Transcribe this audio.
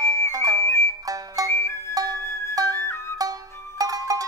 (no speech)